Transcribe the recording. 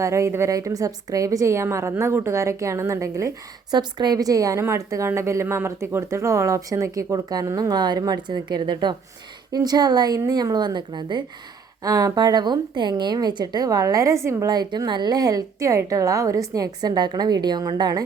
ഇതുവരെയായിട്ടും സബ്സ്ക്രൈബ് ചെയ്യാൻ മറന്ന കൂട്ടുകാരൊക്കെ ആണെന്നുണ്ടെങ്കിൽ സബ്സ്ക്രൈബ് ചെയ്യാനും അടുത്ത് കാണുന്ന ബെല്ലും അമർത്തി കൊടുത്തിട്ട് ഓൾ ഓപ്ഷൻ നെക്കി കൊടുക്കാനൊന്നും നിങ്ങളാരും മടിച്ച് നിൽക്കരുത് കേട്ടോ. ഇൻഷാ അല്ലാ ഇന്ന് നമ്മൾ വന്നിരിക്കുന്നത് പഴവും തേങ്ങയും വെച്ചിട്ട് വളരെ സിമ്പിളായിട്ടും നല്ല ഹെൽത്തി ആയിട്ടുള്ള ഒരു സ്നാക്സ് ഉണ്ടാക്കുന്ന വീഡിയോ കൊണ്ടാണ്.